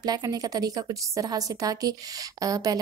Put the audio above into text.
Apply करने का तरीका कुछ इस तरह से था कि पहले।